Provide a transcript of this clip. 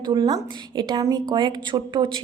তুললাম। এটা আমি কয়েক ছোট্ট।